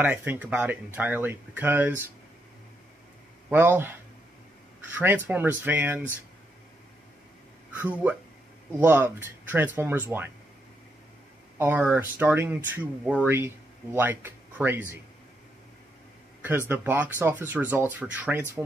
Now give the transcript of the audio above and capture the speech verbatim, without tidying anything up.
I think about it entirely because, well, Transformers fans who loved Transformers one are starting to worry like crazy, because the box office results for Transformers